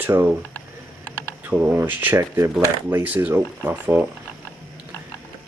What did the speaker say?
Toe. Total orange check there, black laces. Oh, my fault.